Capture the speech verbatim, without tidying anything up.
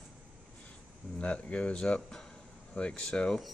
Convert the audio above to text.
And that goes up like so.